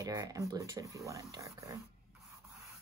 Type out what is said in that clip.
And blue to it if you want it darker.